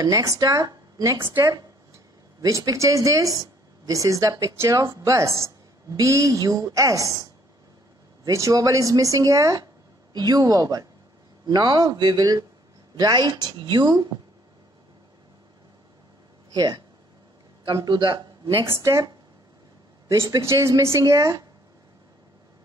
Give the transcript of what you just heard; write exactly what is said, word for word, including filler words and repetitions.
Next step, next step. Which picture is this? This is the picture of bus. B U S. Which vowel is missing here? U vowel. Now we will write U here. Come to the next step. Which picture is missing here?